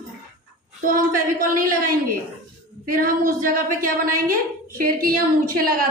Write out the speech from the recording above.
तो हम फेविकॉल नहीं लगाएंगे, फिर हम उस जगह पे क्या बनाएंगे, शेर की या मूछें लगा।